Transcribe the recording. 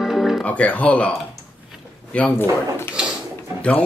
Okay, hold on. Young boy, don't.